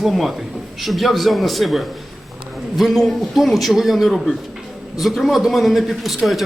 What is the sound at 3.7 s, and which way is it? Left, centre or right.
A man's voice, centre.